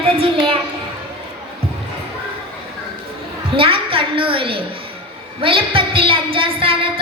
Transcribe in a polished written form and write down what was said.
ജില്ലയാണ്. ഞാൻ കണ്ണൂര്. വലിപ്പത്തിൽ അഞ്ചാം സ്ഥാനത്ത്.